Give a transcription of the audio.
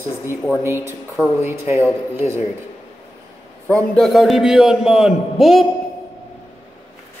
This is the ornate curly-tailed lizard from the Caribbean, man. Boop!